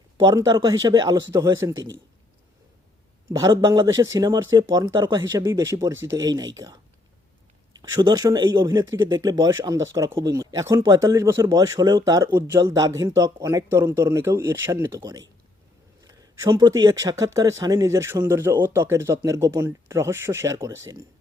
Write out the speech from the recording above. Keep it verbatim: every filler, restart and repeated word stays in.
Porn তারকা হিসেবে আলোচিত হয়েছেন তিনি। ভারত বাংলাদেশের সিনেমার চেয়ে পর্ন তারকা হিসেবেই বেশি পরিচিত এই নায়িকা। সুদর্শন এই অভিনেত্রীকে দেখলে বয়স আন্দাজ করা খুবই মুশকিল। এখন পঁয়তাল্লিশ বছর বয়স হলেও তার উজ্জ্বল দাগহীন ত্বক অনেক তরুণ তরুণীকেও ঈর্ষান্বিত করে। সম্প্রতি এক সাক্ষাৎকারে সানি নিজের সৌন্দর্য ও ত্বকের যত্নের গোপন রহস্য শেয়ার করেছেন।